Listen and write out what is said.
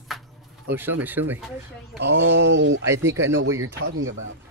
Oh, show me, show me. I will show you. Oh, I think I know what you're talking about.